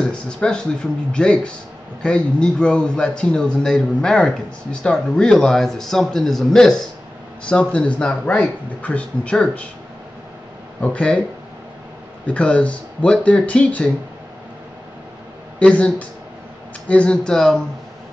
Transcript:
This, especially from you Jakes, okay, you Negroes, Latinos, and Native Americans. You're starting to realize that something is amiss, something is not right in the Christian church, okay? Because what they're teaching isn't